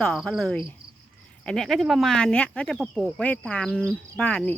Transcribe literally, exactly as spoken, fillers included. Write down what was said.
ต่อเขาเลย อันเนี้ยก็จะประมาณเนี้ยก็จะปลูกไว้ตามบ้านนี่